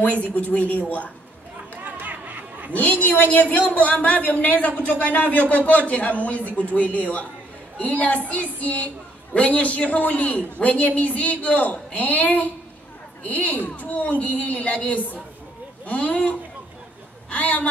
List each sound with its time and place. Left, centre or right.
0.3 s speech: left
1.8 s a sound: right
2.7 s a woman's voice: left